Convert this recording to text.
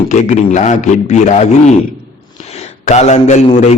கேட்கிறீங்களா? கேட்பீராகில் கலங்கள் நுரை.